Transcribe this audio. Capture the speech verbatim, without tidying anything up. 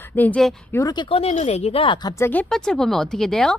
근데 이제 요렇게 꺼내놓은 애기가 갑자기 햇볕을 보면 어떻게 돼요?